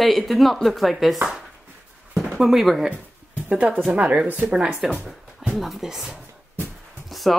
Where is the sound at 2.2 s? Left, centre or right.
Centre.